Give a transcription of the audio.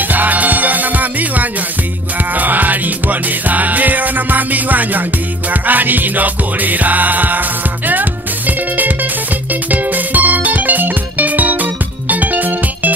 Ona mami wanyu angĩigua. No aringwo nĩ tha. Ona mami wanyu angĩigua. Ani no kũrĩra.